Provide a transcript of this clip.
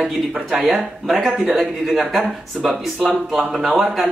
Lagi dipercaya, mereka tidak lagi didengarkan sebab Islam telah menawarkan.